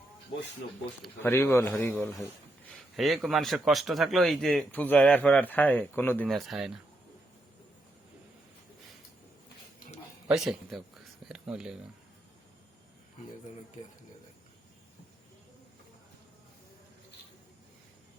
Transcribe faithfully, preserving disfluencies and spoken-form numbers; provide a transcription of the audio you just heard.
বৈষ্ণব বৈষ্ণব। হরি বল, হরি বল, হরি। হে মানুষের কষ্ট থাকলেও এই যে পূজা এরপর আর থায়, কোনোদিন আর থায় না। হয়েছে এরকম হইলে।